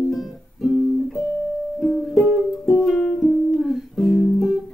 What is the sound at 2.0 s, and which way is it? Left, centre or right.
Music, centre.